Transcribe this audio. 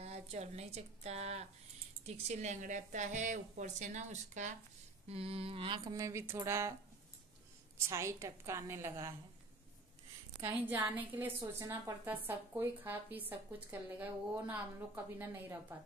चल नहीं सकता, ठीक से लंगड़ाता है। ऊपर से ना उसका आँख में भी थोड़ा छाई टपकाने लगा है। कहीं जाने के लिए सोचना पड़ता, सब कोई खा पी सब कुछ कर लेगा, वो ना हम लोग कभी ना नहीं रह पाते।